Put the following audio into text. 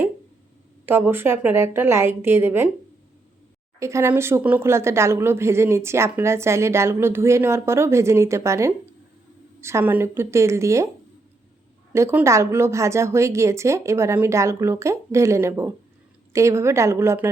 তো অবশ্যই আপনারা একটা লাইক দিয়ে দেবেন। এখানে আমি শুকনো খোলাতে ডালগুলো ভেজে নিচ্ছি। আপনারা চাইলে ডালগুলো ধুয়ে নেওয়ার পরেও ভেজে নিতে পারেন সামান্য একটু তেল দিয়ে। দেখুন ডালগুলো ভাজা হয়ে গিয়েছে। এবার আমি ডালগুলোকে ঢেলে নেব। তো এইভাবে ডালগুলো আপনারা